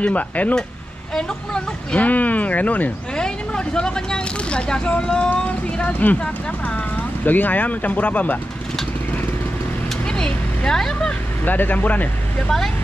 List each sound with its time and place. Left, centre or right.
0.0 s speech: left
1.1 s speech: centre
2.0 s speech: left
3.2 s speech: centre
7.2 s speech: left
10.0 s vehicle: centre
11.4 s speech: left
12.4 s speech: centre